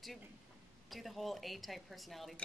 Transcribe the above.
Do the whole A-type personality thing.